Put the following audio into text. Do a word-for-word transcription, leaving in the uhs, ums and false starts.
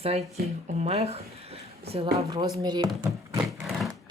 Сайті Омег взяла в розмірі.